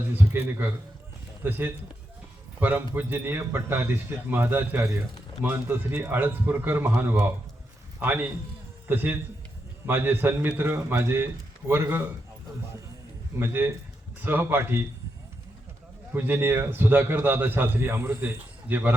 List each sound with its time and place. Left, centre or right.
0.1 s a man's voice: right
4.8 s speech: right
5.4 s a man's voice: right
13.4 s a man's voice: right
16.1 s a man's voice: right
18.2 s speech: right